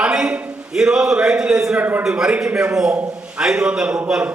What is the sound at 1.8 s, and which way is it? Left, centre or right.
Speech, right.